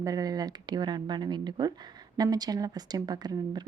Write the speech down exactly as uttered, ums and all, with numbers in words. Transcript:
நண்பர்கள் எல்லாருக்கிட்டையும் ஒரு அன்பான வேண்டுகோள், நம்ம சேனலை ஃபஸ்ட் டைம் பார்க்குற நண்பர்கள்.